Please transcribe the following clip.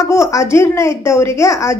ಹಾಗೂ ಅಜೀರ್ಣ ಇದ್ದವರಿಗೆ.